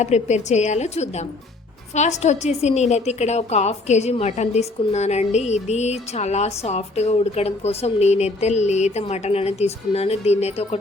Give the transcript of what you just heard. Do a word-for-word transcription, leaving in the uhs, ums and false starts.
Prepare చేయాలో చూద్దాం. First వచ్చేసి నేనైతే ఇక్కడ ఒక half KG mutton తీసుకున్నానండి. ఇది చాలా సాఫ్ట్గా ఉడకడం కోసం నేనైతే లేత మటన్ అనేది తీసుకున్నాను. దీన్నైతే ఒక